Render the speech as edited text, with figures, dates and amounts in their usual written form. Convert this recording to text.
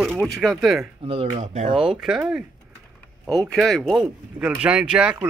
What you got there? Another bear. Okay. Okay, whoa. You got a giant jack with